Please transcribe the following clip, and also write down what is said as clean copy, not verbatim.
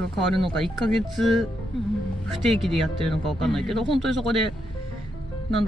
が変わるのか、1ヶ月不定期でやってるのかわかんないけど、本当にそこでなん